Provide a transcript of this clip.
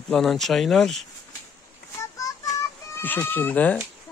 Toplanan çaylar bu şekilde.